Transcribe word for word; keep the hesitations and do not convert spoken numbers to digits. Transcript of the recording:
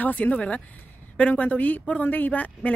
Haciendo, ¿verdad? Pero en cuanto vi por dónde iba, me